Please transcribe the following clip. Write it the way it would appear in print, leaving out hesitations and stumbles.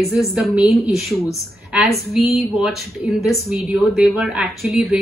Raises the main issues. As we watched in this video, they were actually